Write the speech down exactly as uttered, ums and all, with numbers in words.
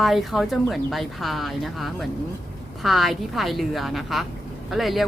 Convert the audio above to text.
ใบเขาจะเหมือนใบพายนะคะ เหมือนพายที่พายเรือนะคะ ก็เลยเรียก